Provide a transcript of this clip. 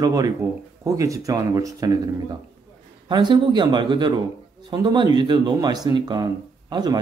버리고 고기에 집중하는 걸 추천해드립니다. 파는 생고기야 말 그대로 선도만 유지돼도 너무 맛있으니까 아주.